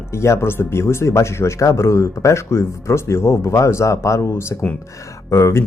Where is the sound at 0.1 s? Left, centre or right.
Left.